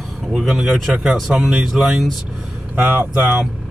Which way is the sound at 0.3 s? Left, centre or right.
Centre.